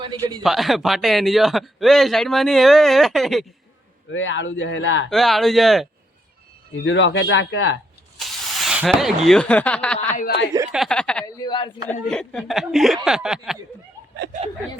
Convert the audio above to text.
ફાટે એની જો. એ સાઈડમાં નહીં, એ. હવે આળુ જહેલા. એ આળું છે. સીધું રોકેટ રાખ. હે ગયો. ભાઈ ભાઈ, પહેલી વાર.